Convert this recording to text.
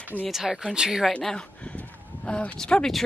in the entire country right now. Which is probably true.